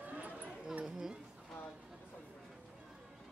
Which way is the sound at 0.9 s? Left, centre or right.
Centre.